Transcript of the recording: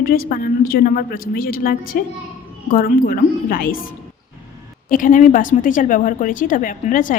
Rice বানানোর জন্য আমার প্রথমেই যেটা লাগছে গরম গরম রাইস। এখানে আমি বাসমতি চাল ব্যবহার করেছি, তবে আপনারা চাইলে